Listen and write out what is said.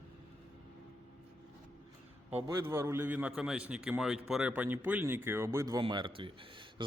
Обидва рульові наконечники мають порепані пильники, обидва мертві.